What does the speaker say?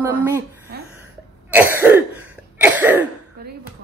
Mummy. करेगी।